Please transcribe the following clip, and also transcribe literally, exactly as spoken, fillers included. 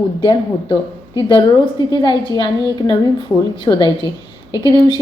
उद्यान होतं. ती दररोज तिथे जायची आणि एक नवीन फूल शोधायची. एके दिवशी.